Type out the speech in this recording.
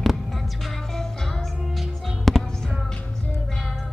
That's why there are thousands of love songs around.